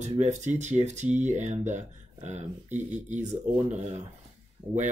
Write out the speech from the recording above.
UFT, TFT, and his own way.